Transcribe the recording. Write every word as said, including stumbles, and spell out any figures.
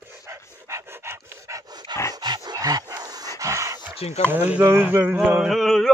Chingka.